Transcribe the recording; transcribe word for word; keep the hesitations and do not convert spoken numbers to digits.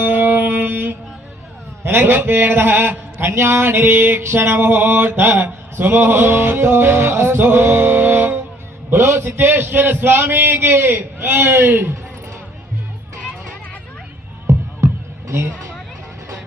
తదంగత్వేన కన్యా నిరీక్షణ ముహూర్త సుముహూర్తో అస్తు. బోలో సిద్ధేశ్వర స్వామికి. జై.